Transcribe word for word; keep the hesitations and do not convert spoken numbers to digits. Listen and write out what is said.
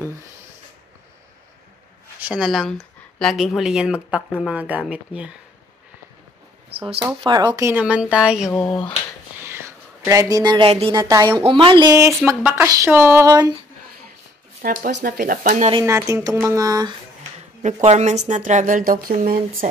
Siya na lang. Laging huli yan mag-pack ng mga gamit niya. So, so far, okay naman tayo. Ready na ready na tayong umalis, magbakasyon. Tapos, na-fill upan na rin natin itong mga requirements na travel document sa.